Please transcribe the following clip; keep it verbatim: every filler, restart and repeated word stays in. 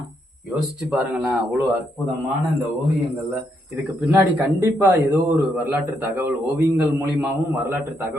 யோசிச்சு பாருங்களேன், அவ்வளோ அற்புதமான இந்த ஓவியங்கள்ல இதுக்கு பின்னாடி கண்டிப்பா ஏதோ ஒரு வரலாற்று தகவல், ஓவியங்கள் மூலியமாவும் வரலாற்று தகவல்.